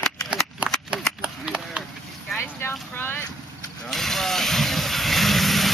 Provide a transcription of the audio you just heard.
Guys down front. Down in front.